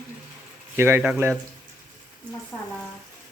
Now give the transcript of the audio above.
हे काय टाकलंय आज? मसाला.